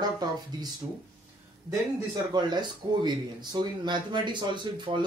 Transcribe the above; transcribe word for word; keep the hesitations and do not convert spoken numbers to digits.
Of these two, then these are called as covariance. So in mathematics also it follows.